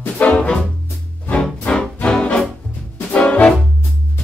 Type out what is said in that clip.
(no speech)